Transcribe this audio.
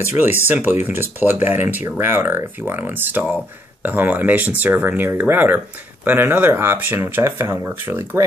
It's really simple. You can just plug that into your router if you want to install the home automation server near your router. But another option, which I found works really great,